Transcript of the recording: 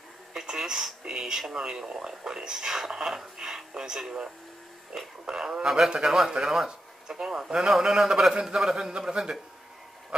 Este es, y ya me olvidé cuál es. No, en serio, para. Ah, pará, está acá nomás, está acá nomás. Está acá nomás. No, no, no, no, anda para frente, anda para frente, anda para frente.